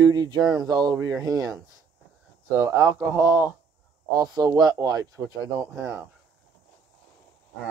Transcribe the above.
Germs all over your hands. So alcohol, also wet wipes, which I don't have.